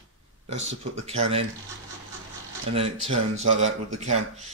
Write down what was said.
That's to put the can in, and then it turns like that with the can.